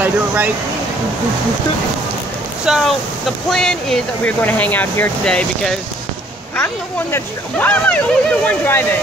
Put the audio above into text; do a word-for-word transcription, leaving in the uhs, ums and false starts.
I do it right? So the plan is that we're going to hang out here today because I'm the one that's... Why am I always the one driving?